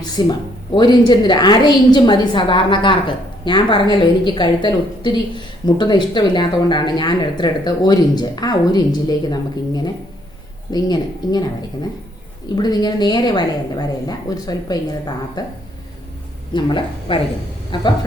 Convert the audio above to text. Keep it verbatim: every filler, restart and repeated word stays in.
Maximum ഒരു inch എന്തിനാ, അര ഇഞ്ച് മതി സാധാരണക്കാർക്ക്. ഞാൻ പറഞ്ഞല്ലോ എനിക്ക് കഴുത്തൽ ഒത്തിരി മുട്ടുന്ന ഇഷ്ടമില്ലാത്തതുകൊണ്ടാണ് ഞാൻ എടുത്തെടുത്ത് ഒരു ഇഞ്ച്. ആ ഒരു ഇഞ്ചിലേക്ക് നമുക്കിങ്ങനെ ഇങ്ങനെ ഇങ്ങനെ വരയ്ക്കുന്നത്. ഇവിടെ നിന്ന് ഇങ്ങനെ നേരെ വരയല്ല വരയല്ല ഒരു സ്വല്പം ഇങ്ങനെ താത്ത് നമ്മൾ വരയ്ക്കുന്നു. അപ്പോൾ.